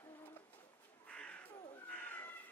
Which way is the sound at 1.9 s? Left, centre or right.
Left.